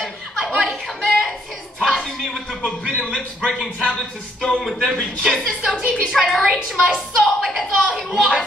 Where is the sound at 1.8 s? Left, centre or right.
Centre.